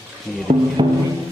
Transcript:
ये देखिए।